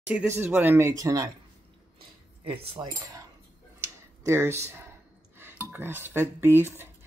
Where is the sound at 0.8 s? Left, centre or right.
Right.